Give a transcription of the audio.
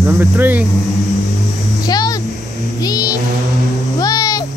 Number 3. 2, 3, 1.